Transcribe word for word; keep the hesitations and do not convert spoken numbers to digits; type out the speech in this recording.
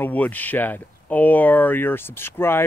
Woodshed, or you're subscribed.